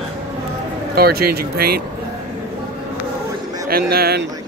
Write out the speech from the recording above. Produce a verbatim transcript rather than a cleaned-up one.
Color changing paint. And then